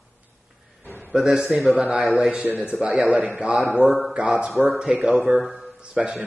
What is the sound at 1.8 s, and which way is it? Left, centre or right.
A man's voice, right.